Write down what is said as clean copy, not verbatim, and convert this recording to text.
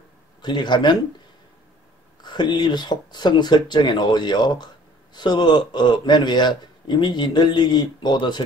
클릭하면 클립 속성 설정에 나오지요. 서브 메뉴에 이미지 늘리기 모드.